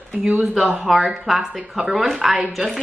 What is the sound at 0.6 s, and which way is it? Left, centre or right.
Speech, centre.